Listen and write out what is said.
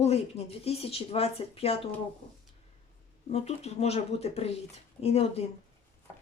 У липні 2025 року. Ну, тут може бути приліт. І не один.